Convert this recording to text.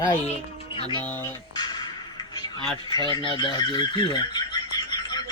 થાય અને 8 9 10 જેવું થયું.